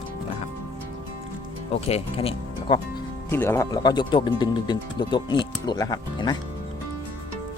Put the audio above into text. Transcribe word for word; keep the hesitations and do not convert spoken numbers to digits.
นะครับ โอเค แค่นี้แล้วก็ที่เหลือเราเราก็ยกยกดึงดึงดึงดึงยกยกนี่หลุดแล้วครับ เห็นไหม